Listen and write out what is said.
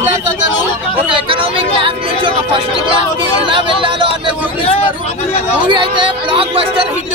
అతను ఒక economic class నుంచి ఒక ఫస్ట్ క్లాస్ కి ఎలా వెళ్ళాలో అన్నది చూపిస్తున్నారు. మూవీ అయితే బ్లాక్ బస్టర్ హిట్.